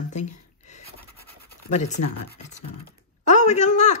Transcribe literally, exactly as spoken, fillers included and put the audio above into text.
Something. But it's not. It's not. Oh, we got a lock.